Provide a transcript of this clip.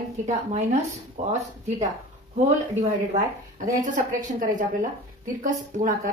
Theta minus cos theta whole divided by, आता याचं subtraction करायचं आपल्याला, तिरकस गुणाकार.